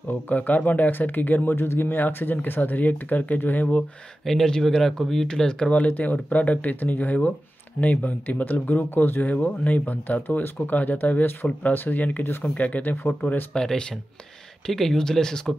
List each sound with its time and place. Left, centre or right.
0.1 s speech: left
4.2 s speech: centre; by 12.3 s left
12.3 s speech: left
12.5 s speech: left
13.5 s speech: centre